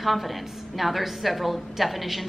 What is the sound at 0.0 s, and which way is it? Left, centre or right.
A woman's voice, centre.